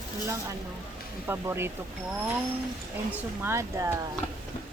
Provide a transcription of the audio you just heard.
Ito lang ano, yung paborito kong ensaymada.